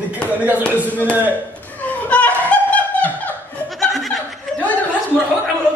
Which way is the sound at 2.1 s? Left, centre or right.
Centre.